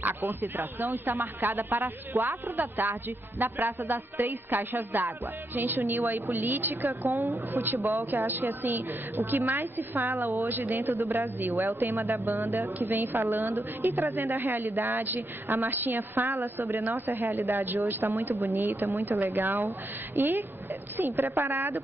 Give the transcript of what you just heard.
A concentração está marcada para as 4 da tarde na Praça das Três Caixas d'Água. A gente uniu aí política com futebol, que eu acho que assim, o que mais se fala hoje dentro do Brasil é o tema da banda que vem falando e trazendo a realidade. A marchinha fala sobre a nossa realidade hoje, está muito bonita, muito legal e, sim, preparado.